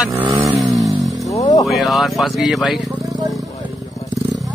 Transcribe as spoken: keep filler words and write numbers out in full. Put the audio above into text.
ओ यार फंस गई है बाइक।